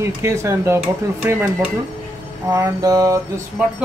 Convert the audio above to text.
Case and bottle frame and bottle, and this mudguard.